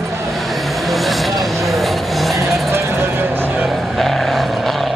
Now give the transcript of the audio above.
Di Antonio D'Alosio.